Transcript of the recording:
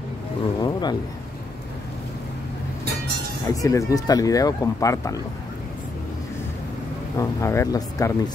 Órale. Ahí si les gusta el video, compártanlo. Vamos a ver los carniceros.